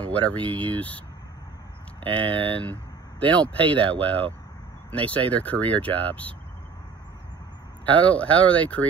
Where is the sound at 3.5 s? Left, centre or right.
Right.